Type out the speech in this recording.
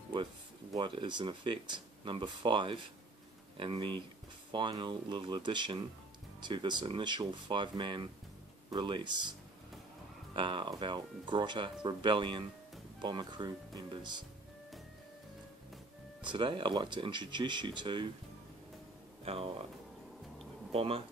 with what is in effect number 5 and the final little addition to this initial 5-man release of our Grotta Rebellion bomber crew members. Today I'd like to introduce you to our bomber